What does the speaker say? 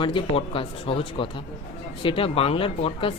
যে পডকাস্ট সহজ কথা, সেটা বাংলার পডকাস্ট।